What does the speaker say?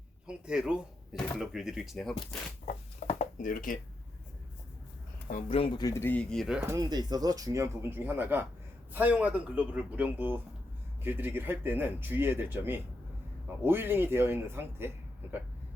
형태로 이제 글러브 길들이기 진행하고 있어요. 근데 이렇게 무령부 길들이기를 하는 데 있어서 중요한 부분 중에 하나가, 사용하던 글러브를 무령부 길들이기를 할 때는 주의해야 될 점이 oiling이 되어 있는 상태, 그러니까